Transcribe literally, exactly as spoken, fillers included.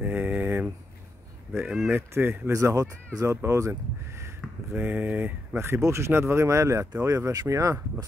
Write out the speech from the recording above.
באמת לזהות, לזהות באוזן. ומהחיבור של שני הדברים האלה, התיאוריה והשמיעה,